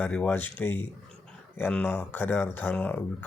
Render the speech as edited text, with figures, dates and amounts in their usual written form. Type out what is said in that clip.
वाजपेयी यांना खऱ्या अर्थानं.